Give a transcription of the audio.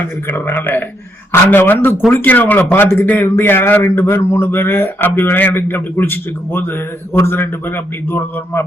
இருக்கிறதுனால அங்கே வந்து குளிக்கிறவங்கள பார்த்துக்கிட்டே இருந்து யாராவது 2 பேர் 3 பேர் அப்படி விளையாண்டுக்கிட்டு அப்படி குளிச்சுட்டு இருக்கும்போது ஒருத்தர் 2 பேர் அப்படி தூரம் தூரமாக.